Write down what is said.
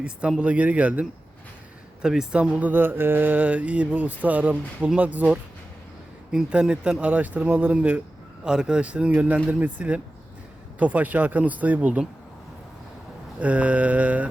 İstanbul'a geri geldim. Tabi İstanbul'da da iyi bir usta bulmak zor. İnternetten araştırmalarım ve arkadaşların yönlendirmesiyle Tofaş Hakan Usta'yı buldum.